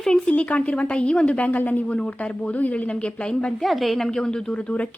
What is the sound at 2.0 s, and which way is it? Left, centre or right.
Speech, left.